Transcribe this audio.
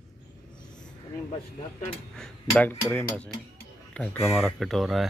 Doctor करीम है, tractor हमारा fit हो रहा है।